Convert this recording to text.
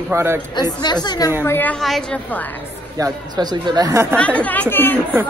Product. Especially not for your Hydro Flask. Yeah, especially for that.